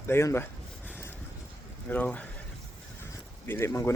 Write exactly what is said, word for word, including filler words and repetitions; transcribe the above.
Dayon ba? Pero dili man.